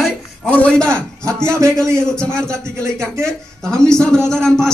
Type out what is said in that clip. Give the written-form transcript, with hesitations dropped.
है और वही बा हत्या भे गेलै एगो चमार जाति के लड़का के। तो हमनी सब राजा राम पास।